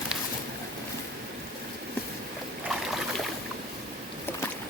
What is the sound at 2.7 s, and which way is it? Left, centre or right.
Boat, centre.